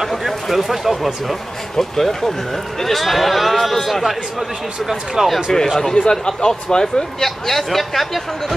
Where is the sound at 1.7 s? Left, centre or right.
Centre.